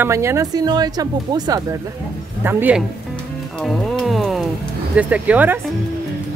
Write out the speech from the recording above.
La mañana sí no echan pupusas, ¿verdad? También. Oh. ¿Desde qué horas?